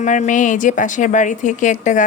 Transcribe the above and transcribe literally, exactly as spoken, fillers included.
আমার মেয়ে এই যে পাশের বাড়ি থেকে একটা গাছ।